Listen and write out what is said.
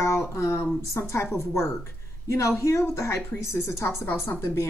Some type of work. You know, here with the High Priestess, it talks about something being